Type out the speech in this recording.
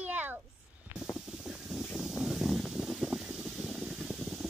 Else.